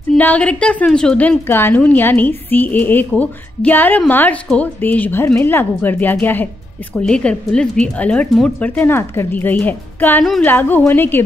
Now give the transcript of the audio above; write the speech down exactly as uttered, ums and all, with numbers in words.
नागरिकता संशोधन कानून यानी सी ए ए को ग्यारह मार्च को देश भर में लागू कर दिया गया है। इसको लेकर पुलिस भी अलर्ट मोड पर तैनात कर दी गई है। कानून लागू होने के।